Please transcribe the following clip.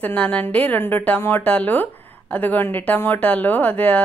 వేస్తున్నానండి. 2 టమోటాలు, అదిగోండి టమోటాలు, అది.